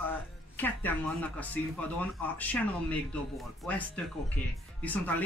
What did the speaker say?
Ketten vannak a színpadon, a Shannon még dobol, ó, ez tök oké. Viszont a